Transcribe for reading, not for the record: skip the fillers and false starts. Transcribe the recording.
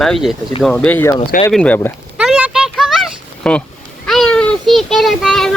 આવી જાય તો સીધો બેસી જવાનું છે. કાંઈ ભાઈ આપણે? તમને કઈ ખબર? હું. અહીંયા સી કર્યો.